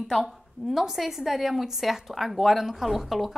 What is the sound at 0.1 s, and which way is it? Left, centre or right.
A woman's voice, centre.